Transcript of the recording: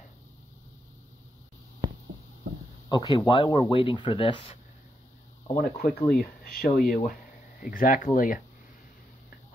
Okay, while we're waiting for this, I want to quickly show you exactly